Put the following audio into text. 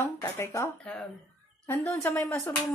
Tatay ko? Nandun sa may mushroom.